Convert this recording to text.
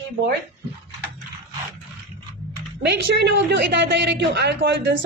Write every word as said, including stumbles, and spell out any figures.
Keyboard. Make sure na huwag nyo idadirect yung alcohol dun sa